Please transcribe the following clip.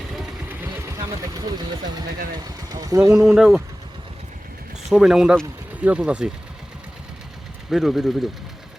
তোমার উন্ডা ছবি না, উন্ডা ইয়ত আছি। Video video video.